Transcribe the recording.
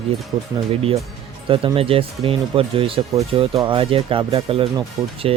Gir ખૂટનો video. તો તમે જે સ્ક્રીન ઉપર જોઈ શકો છો, તો આ જે કાબરા કલરનો ખૂટ છે.